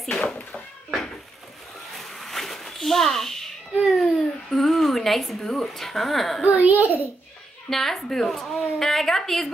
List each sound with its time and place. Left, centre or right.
0.0 s cat: centre
2.0 s a sound: centre
3.8 s baby cry: centre
6.4 s a child's voice: right
7.7 s a woman's voice: centre